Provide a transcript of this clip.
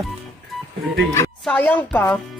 Sayang ka.